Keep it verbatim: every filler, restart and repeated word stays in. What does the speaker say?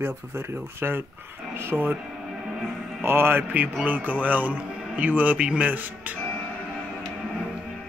Other video said short. R I P Blue Girl, you will be missed.